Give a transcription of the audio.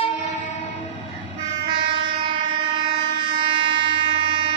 (no speech)